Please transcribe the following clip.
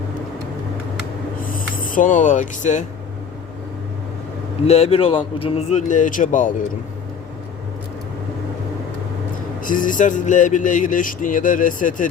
Son olarak ise L1 olan ucumuzu L3'e bağlıyorum. Siz isterseniz L1, L2, L3 deyin ya da RST.